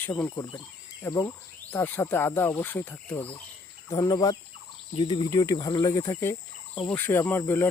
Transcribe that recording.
সেবন করবেন এবং তার সাথে আদা অবশ্যই থাকতে হবে। ধন্যবাদ। যদি ভিডিওটি ভালো লেগে থাকে অবশ্যই আমার বেলোয়ার।